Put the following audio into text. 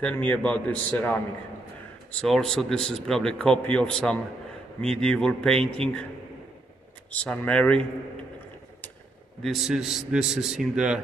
Tell me about this ceramic. So also this is probably a copy of some medieval painting, Saint Mary. This is in the